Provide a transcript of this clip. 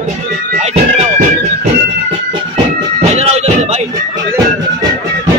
भाई इधर आओ, इधर इधर भाई।